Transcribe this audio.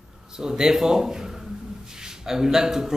So therefore, I would like to